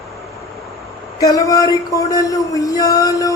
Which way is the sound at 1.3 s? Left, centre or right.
Centre.